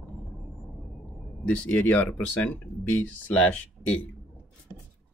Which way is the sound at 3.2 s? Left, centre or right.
Left.